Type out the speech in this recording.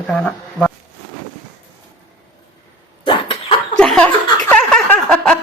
കാണാം.